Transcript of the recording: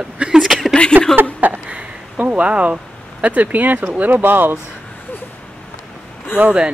Just kidding. I know. Oh wow. That's a penis with little balls. Well then.